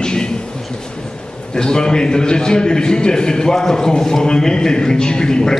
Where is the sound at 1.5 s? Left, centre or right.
Centre.